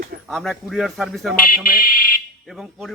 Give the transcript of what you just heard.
আমরা কুরিয়ার সার্ভিসের মাধ্যমে এবং।